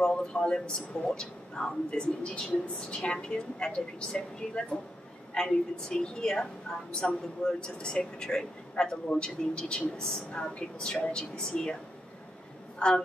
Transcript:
Role of high-level support. There's an Indigenous champion at Deputy Secretary level, and you can see here some of the words of the Secretary at the launch of the Indigenous People Strategy this year.